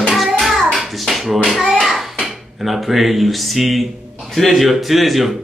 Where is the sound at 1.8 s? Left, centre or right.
Centre.